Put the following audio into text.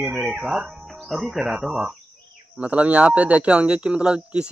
मेरे साथ अभी कराता हूँ आप। मतलब यहाँ पे देखे होंगे कि मतलब किसी।